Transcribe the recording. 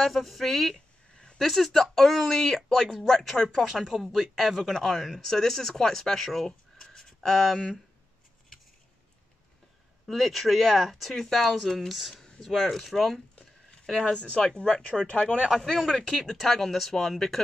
Leather feet. This is the only like retro plush I'm probably ever gonna own. So this is quite special. Literally, yeah, 2000s is where it was from. And it has its like retro tag on it. I think I'm gonna keep the tag on this one because